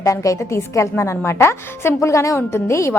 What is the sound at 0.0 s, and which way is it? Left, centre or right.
A woman's voice, left.